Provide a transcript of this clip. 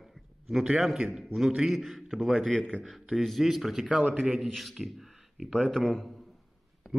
внутрянке, внутри, это бывает редко, то есть здесь протекало периодически, и поэтому.